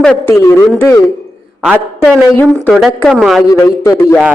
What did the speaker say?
குடும்பத்திலிருந்து அத்தனையும் தொடக்கமாகி வைத்தது யார்?